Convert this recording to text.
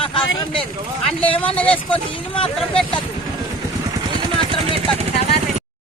మాకు అవసరం లేదు. అందులో ఏమన్నా చేసుకోండి, ఇది మాత్రం పెట్టద్దు, ఇది మాత్రం పెట్టద్దు.